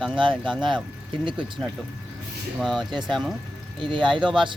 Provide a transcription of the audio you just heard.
గంగా కిందికి వచ్చినట్టు చేశాము. ఇది 5వ వార్షిక.